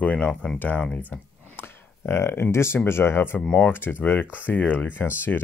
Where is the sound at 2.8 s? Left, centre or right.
Left.